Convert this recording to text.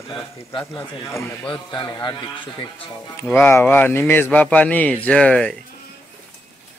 તરફથી પ્રાર્થના છે અને તમને બધાને હાર્દિક શુભેચ્છાઓ. વાહ વાહ, નિમેશ બાપાની જય.